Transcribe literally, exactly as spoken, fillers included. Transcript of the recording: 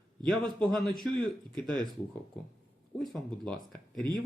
Я вас погано чую, і кидає слухавку. Ось вам, будь ласка, рівень.